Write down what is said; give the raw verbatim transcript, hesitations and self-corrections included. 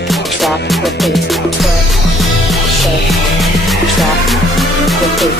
Drop, repeat, twerk, shake, drop, repeat.